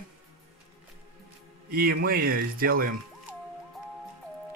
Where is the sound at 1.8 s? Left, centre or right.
Right.